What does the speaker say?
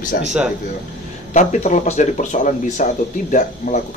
Bisa. Gitu. Tapi terlepas dari persoalan bisa atau tidak melakukan